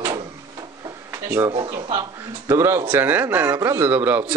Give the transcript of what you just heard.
No. Dobra opcja, nie? Nie, naprawdę dobra opcja.